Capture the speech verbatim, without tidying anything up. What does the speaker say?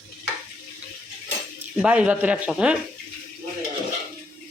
বাইশ রাতের একসাথে, হ্যাঁ।